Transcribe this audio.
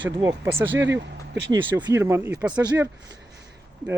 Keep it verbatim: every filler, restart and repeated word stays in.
Двох пасажирів, точніше, фірман і пасажир.